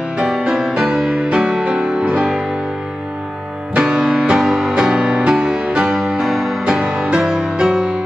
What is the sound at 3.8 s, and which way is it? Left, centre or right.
Music, centre.